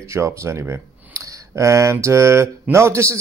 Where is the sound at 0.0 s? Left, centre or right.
Right.